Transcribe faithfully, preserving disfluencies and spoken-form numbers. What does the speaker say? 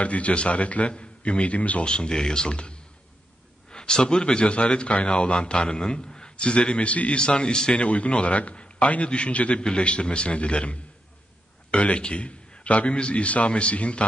Verdiği cesaretle ümidimiz olsun diye yazıldı. Sabır ve cesaret kaynağı olan Tanrı'nın sizleri Mesih İsa'nın isteğine uygun olarak aynı düşüncede birleştirmesini dilerim. Öyle ki Rabbimiz İsa Mesih'in